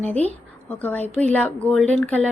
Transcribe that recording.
అనేది ఒకవైపు ఇలా గోల్డెన్ కలర్.